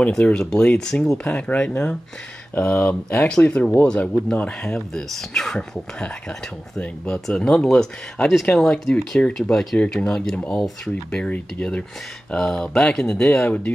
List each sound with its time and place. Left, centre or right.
0.2 s speech: centre